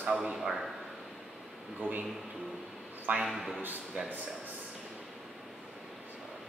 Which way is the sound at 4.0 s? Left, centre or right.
Right.